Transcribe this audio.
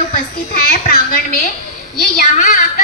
उपस्थित है प्रांगण में, ये यहाँ आकर।